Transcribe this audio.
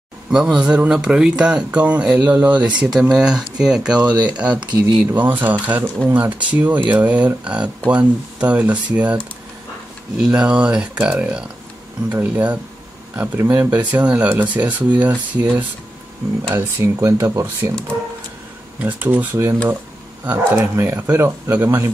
Vamos a hacer una pruebita con el Lolo de 7 megas que acabo de adquirir. Vamos a bajar un archivo y a ver a cuánta velocidad la descarga. En realidad, a primera impresión, en la velocidad de subida sí es al 50%. No estuvo subiendo a 3 megas, pero lo que más le